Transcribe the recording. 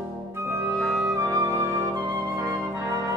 (no speech)